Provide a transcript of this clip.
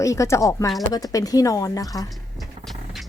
ก้าอี้ก็จะออกมาแล้วก็จะเป็นที่นอนนะคะ